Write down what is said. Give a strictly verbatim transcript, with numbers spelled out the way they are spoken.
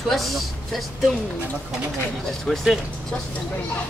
Twist, twist, boom. You just twist it? Twist and bring it back.